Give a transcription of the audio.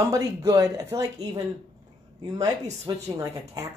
Somebody good. I feel like even you might be switching like a tax.